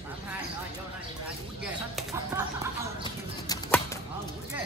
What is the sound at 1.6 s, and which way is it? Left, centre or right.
Speech, centre.